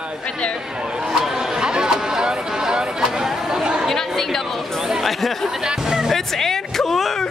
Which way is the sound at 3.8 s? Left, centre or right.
Centre.